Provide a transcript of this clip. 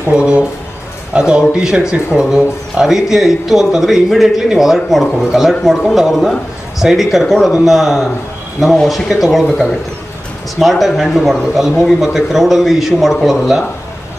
ಇಟ್ಕೊಳ್ಳೋದು ಅಥವಾ ಅವ್ರ ಟೀ ಶರ್ಟ್ಸ್ ಇಟ್ಕೊಳ್ಳೋದು, ಆ ರೀತಿಯ ಇತ್ತು ಅಂತಂದರೆ ಇಮಿಡಿಯೇಟ್ಲಿ ನೀವು ಅಲರ್ಟ್ ಮಾಡ್ಕೋಬೇಕು. ಅಲರ್ಟ್ ಮಾಡ್ಕೊಂಡು ಅವ್ರನ್ನ ಸೈಡಿಗೆ ಕರ್ಕೊಂಡು ಅದನ್ನು ನಮ್ಮ ವಶಕ್ಕೆ ತೊಗೊಳ್ಬೇಕಾಗತ್ತೆ. ಸ್ಮಾರ್ಟಾಗಿ ಹ್ಯಾಂಡ್ಲ್ ಮಾಡಬೇಕು. ಅಲ್ಲಿ ಹೋಗಿ ಮತ್ತೆ ಕ್ರೌಡಲ್ಲಿ ಇಶ್ಯೂ ಮಾಡ್ಕೊಳ್ಳೋದಲ್ಲ.